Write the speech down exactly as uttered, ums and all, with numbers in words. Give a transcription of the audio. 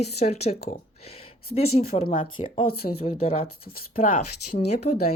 Strzelczyku, zbierz informacje, odsuń złych doradców, sprawdź, nie podejmuj.